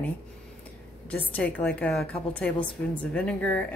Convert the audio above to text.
Just take like a couple tablespoons of vinegar.